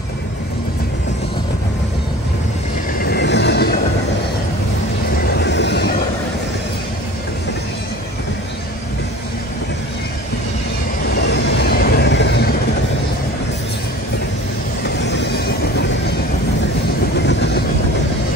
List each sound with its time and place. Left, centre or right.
3.0 s vehicle: left
5.3 s vehicle: left
11.2 s vehicle: left
15.0 s vehicle: left